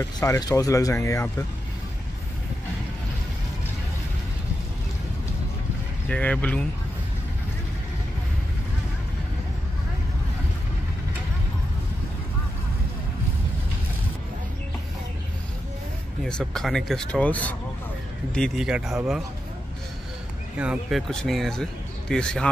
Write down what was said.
सारे स्टॉल्स लग जाएंगे यहाँ पे। ये है बलून, ये सब खाने के स्टॉल्स, दीदी का ढाबा। यहाँ पे कुछ नहीं है ऐसे, तो इस यहाँ।